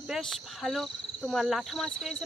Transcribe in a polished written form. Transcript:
বেশ ভালো তোমার লাঠা মাছ পেয়েছে।